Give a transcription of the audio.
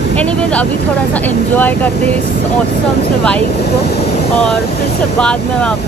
Anyways अभी थोड़ा सा एंजॉय करते हैं इस ऑसम से वाइब को और फिर से बाद में मैं।